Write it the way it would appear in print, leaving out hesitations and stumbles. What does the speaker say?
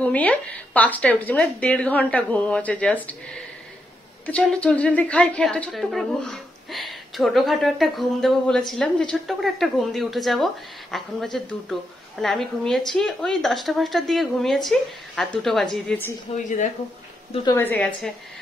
ঘুমিয়ে 5টায় উঠেছি, মানে 1.5 ঘন্টা ঘুম হয়েছে জাস্ট। তো চলো জলদি জলদি খাই, খেয়ে একটা ছোট্ট করে ঘুম, ছোটখাটো একটা ঘুম দেবো বলেছিলাম যে ছোট্ট করে একটা ঘুম দিয়ে উঠে যাব। এখন বাজে 2টো, মানে আমি ঘুমিয়েছি ওই 10টা 5টার দিকে ঘুমিয়েছি, আর 2টো বাজিয়ে দিয়েছি। ওই যে দেখো 2টো বেজে গেছে।